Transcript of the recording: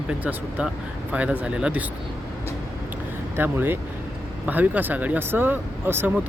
कॅम्पेनचासुद्धा फायदा झालेला दिसतो. त्यामुळे महाविकास आघाडी असं असमतोल.